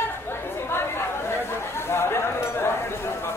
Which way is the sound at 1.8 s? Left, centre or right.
Left.